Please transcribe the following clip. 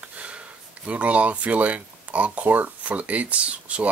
Lunarlon feeling on court for the eights. So